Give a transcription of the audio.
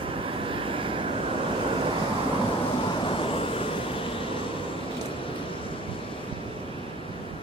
(no speech)